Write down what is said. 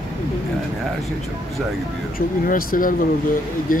Yani her şey çok güzel gidiyor. Çok üniversiteler var orada.